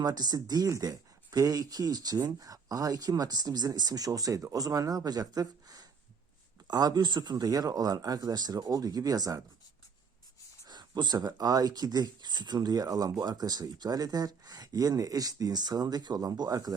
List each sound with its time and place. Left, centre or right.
0.0 s speech: right
10.7 s speech: right